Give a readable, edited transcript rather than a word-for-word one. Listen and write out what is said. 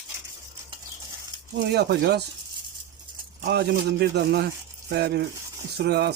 Bunu yapacağız. Ağacımızın bir dalına veya bir ısırığa.